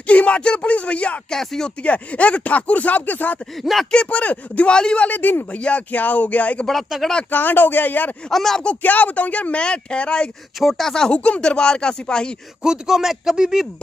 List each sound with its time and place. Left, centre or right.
0.0 s speech: left
1.3 s speech: centre
1.8 s speech: left
4.7 s speech: centre
5.0 s speech: left
5.5 s speech: left
8.3 s speech: centre
8.8 s speech: left
10.6 s speech: centre
11.1 s speech: left
12.6 s speech: centre